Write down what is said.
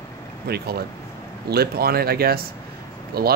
what do you call it, lip on it, I guess. A lot